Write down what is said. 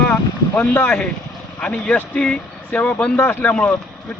बंद आहे आणि ST सेवा बंद असल्यामुळं.